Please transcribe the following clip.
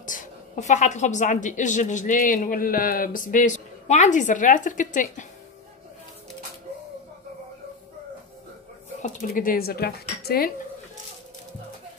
وفاحات الخبز عندي الجلجلين والبسباس، وعندي زريعه الكتان. نحط بالقدا زريعه الكتان.